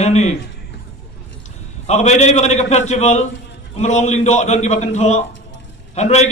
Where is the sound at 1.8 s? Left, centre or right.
Left.